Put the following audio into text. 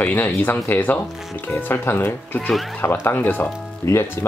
저희는 이 상태에서 이렇게 설탕을 쭉쭉 잡아 당겨서 늘렸지만.